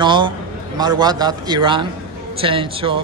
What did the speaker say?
Know, Marwa, that Iran changed.